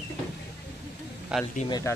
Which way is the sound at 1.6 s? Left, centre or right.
Centre.